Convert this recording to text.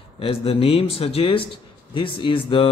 As the name suggests, this is the